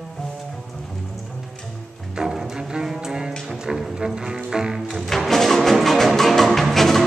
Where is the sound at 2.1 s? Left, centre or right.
Centre.